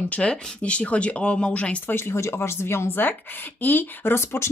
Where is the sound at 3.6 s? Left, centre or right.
Left.